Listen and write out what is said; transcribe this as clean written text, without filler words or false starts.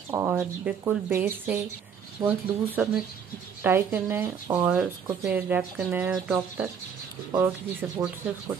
और बिल्कुल बेस से बहुत लूज़ अपने टाई करना है और उसको फिर रैप करना है टॉप तक और किसी सपोर्ट से उसको।